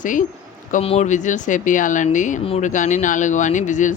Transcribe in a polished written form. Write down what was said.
ఒక 3 విజిల్స్ వేపియాలండి. 3 కానీ 4 కానీ విజిల్స్.